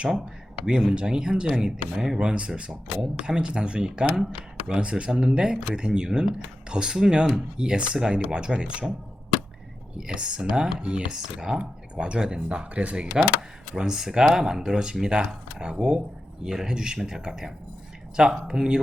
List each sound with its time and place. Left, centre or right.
0.6 s speech: centre
10.0 s speech: centre
13.7 s speech: centre